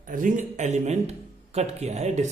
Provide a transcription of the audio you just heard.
Ring element cut किया है।